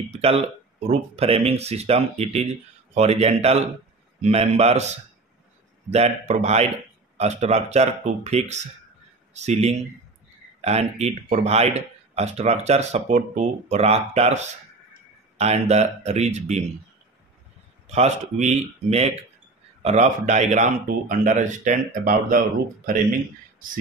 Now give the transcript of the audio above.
Typical roof framing system, it is horizontal members that provide a structure to fix ceiling, and it provide a structure support to rafters and the ridge beam. First we make a rough diagram to understand about the roof framing.